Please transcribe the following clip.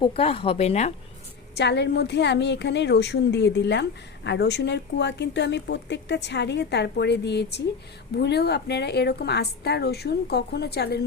পোকা হবে না। চালের মধ্যে আমি এখানে রসুন দিয়ে দিলাম, আর রসুনের কুয়া কিন্তু আমি প্রত্যেকটা ছাড়িয়ে তারপরে দিয়েছি। ভুলেও আপনারা এরকম আস্তা রসুন কখনো চালের